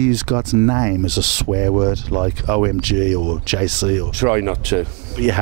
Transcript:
Use God's name as a swear word, like OMG or JC or... Try not to. But you